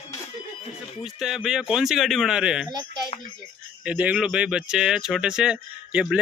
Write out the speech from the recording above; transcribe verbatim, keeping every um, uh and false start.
इनसे पूछते हैं भैया कौन सी गाड़ी बना रहे हैं? Black cat D J. ये देख लो भाई, बच्चे हैं छोटे से, ये ब्लैक।